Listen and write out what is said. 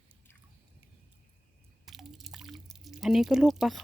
อันนี้ก็ลูกปลา